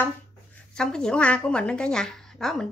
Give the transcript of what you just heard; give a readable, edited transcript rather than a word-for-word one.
Xong cái nhiễu hoa của mình đó cả nhà. Đó, mình.